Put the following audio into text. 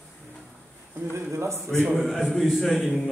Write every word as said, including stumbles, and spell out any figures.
I mean, the, the last. We, as we say in.